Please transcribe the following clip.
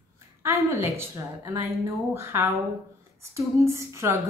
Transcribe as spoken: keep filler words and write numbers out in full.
I'm a lecturer and I know how students struggle.